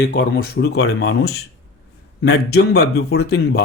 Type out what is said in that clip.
কর্ম শুরু করে মানুষ, ন্যায্যং বা বিপরীতং বা।